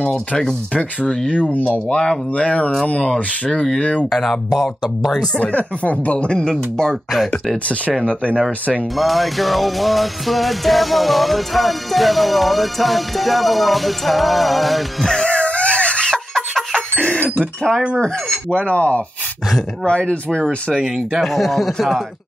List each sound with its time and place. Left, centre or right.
0.7 s speech: left
4.1 s speech: centre
5.4 s speech: left
6.1 s speech: left
8.0 s speech: left
8.9 s music: centre
15.2 s a sound: left
16.3 s a sound: centre
16.9 s a sound: left
17.7 s music: centre
18.0 s speech: left
20.8 s speech: centre
21.2 s music: centre